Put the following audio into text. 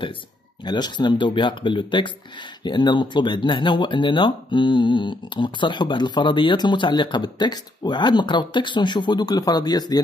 علاش خصنا نبداو بها قبل le texte؟ لأن المطلوب عندنا هنا هو اننا نقترحوا بعض الفرضيات المتعلقة بال texte، وعاد نقراو ال texte ونشوفوا دوك الفرضيات ديالنا.